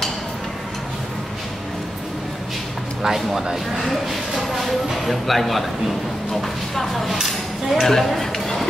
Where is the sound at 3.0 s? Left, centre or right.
Centre.